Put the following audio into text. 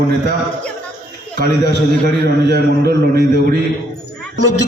নেতা কালিদাস অধিকারী, রণজয় মণ্ডল, রনি দেউরি। উপলব্ধি।